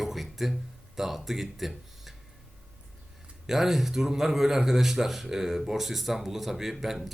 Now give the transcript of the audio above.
Yok etti, dağıttı gitti. Yani durumlar böyle arkadaşlar. Borsa İstanbul'da tabii ben